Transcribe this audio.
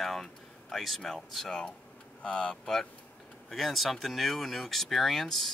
Down ice melt. So, but again, something new, a new experience.